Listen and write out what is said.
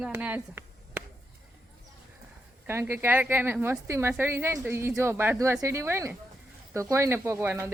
અને આજ કારણ કે ક્યારેક એને મસ્તીમાં સડી જાય ને તો એ જો બાંધવા સડી હોય ને તો કોઈને પોગવાનો.